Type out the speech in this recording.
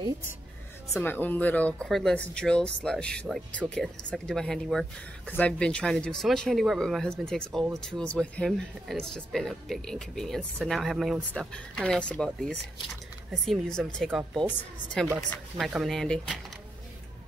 So my own little cordless drill slash like toolkit, so I can do my handiwork, because I've been trying to do so much handiwork, but my husband takes all the tools with him and it's just been a big inconvenience. So now I have my own stuff. And I also bought these. I see him use them to take off bolts. It's 10 bucks. Might come in handy.